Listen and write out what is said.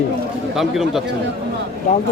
দাম কিরকম চাচ্ছেন? দাম।